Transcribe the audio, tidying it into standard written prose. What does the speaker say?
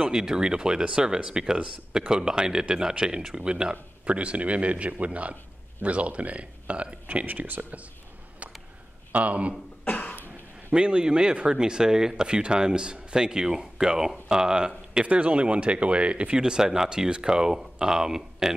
Don't need to redeploy this service because the code behind it did not change. We would not produce a new image. It would not result in a change to your service. Mainly, you may have heard me say a few times, thank you, Go. If there's only one takeaway, if you decide not to use Go and